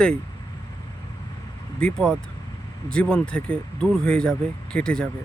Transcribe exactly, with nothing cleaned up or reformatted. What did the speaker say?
বিপদ জীবন থেকে দূর হয়ে যাবে, কেটে যাবে।